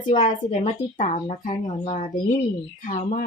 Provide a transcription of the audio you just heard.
สิว่าสิได้มาติดตามนะคะย้อนว่าได้ยินข่าวมา